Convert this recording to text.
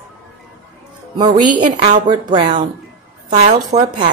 Marie and Albert Brown filed for a patent.